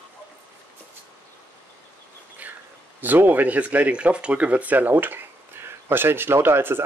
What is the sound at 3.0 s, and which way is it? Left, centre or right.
Speech, right.